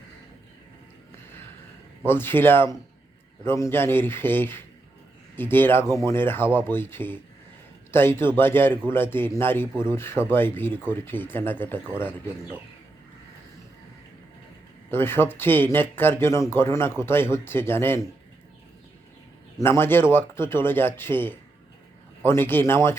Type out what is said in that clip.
বলছিলাম, রমজানের শেষ, ঈদের আগমনের হাওয়া বইছে, তাই তো বাজারগুলাতে নারী পুরুষ সবাই ভিড় করছে কেনাকাটা করার জন্য। তবে সবচেয়ে ন্যাক্কারজনক ঘটনা কোথায় হচ্ছে জানেন? নামাজের ওয়াক্ত চলে যাচ্ছে, অনেকেই নামাজ।